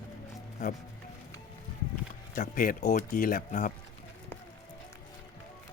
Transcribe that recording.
ครับ จากเพจ OG Lab นะครับ